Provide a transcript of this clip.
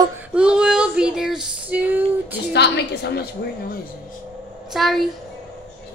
We'll be there soon. Just stop making so much weird noises. Sorry.